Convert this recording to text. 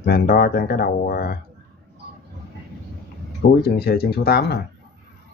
Mình đo trên cái đầu cuối chân xe chân số 8 nè.